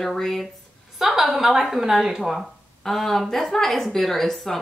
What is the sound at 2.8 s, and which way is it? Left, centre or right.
Speech, centre.